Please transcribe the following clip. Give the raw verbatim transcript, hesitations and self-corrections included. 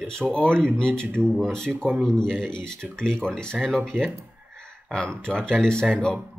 So all you need to do once you come in here is to click on the sign up here, um, to actually sign up.